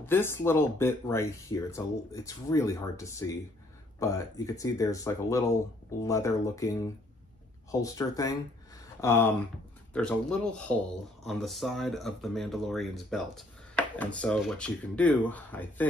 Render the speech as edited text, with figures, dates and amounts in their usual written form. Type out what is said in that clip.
This little bit right here, it's really hard to see, but you can see there's like a little leather looking holster thing. There's a little hole on the side of the Mandalorian's belt. And so what you can do, I think,